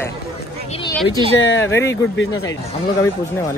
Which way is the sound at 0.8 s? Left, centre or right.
Centre.